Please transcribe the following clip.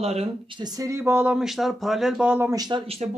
İşte seri bağlamışlar, paralel bağlamışlar. İşte bu.